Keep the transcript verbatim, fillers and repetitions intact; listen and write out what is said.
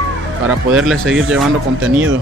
para poderles seguir llevando contenido.